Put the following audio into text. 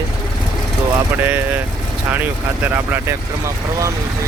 તો આપણે છાણિયું ખાતર આપણા ટ્રેક્ટરમાં ફરવાનું છે.